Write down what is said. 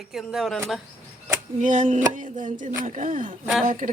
కింద ఎవరన్నా? ఇవన్నీ దంచినాక బకెట్.